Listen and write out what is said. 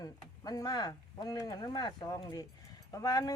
มันมาวังหนึ่งอันมันมาสองดิเพราะว่า